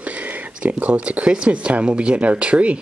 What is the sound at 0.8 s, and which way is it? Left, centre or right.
Speech, right.